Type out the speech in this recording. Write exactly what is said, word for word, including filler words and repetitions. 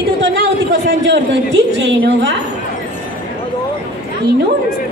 Istituto Nautico San Giorgio di Genova, in un